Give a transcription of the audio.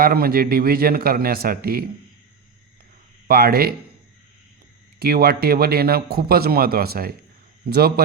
म्हणजे डिव्हिजन करण्यासाठी पाढे किंवा टेबल येणं खूपच महत्त्वाचं आहे. जोपर्यंत.